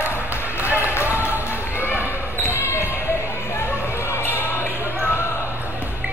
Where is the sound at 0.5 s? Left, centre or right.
Right.